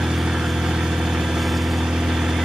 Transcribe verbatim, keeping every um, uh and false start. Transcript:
(no speech)